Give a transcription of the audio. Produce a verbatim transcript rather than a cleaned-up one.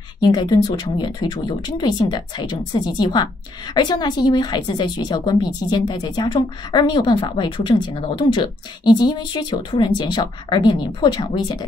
应该敦促成员推出有针对性的财政刺激计划，而向那些因为孩子在学校关闭期间待在家中而没有办法外出挣钱的劳动者，以及因为需求突然减少而面临破产危险的。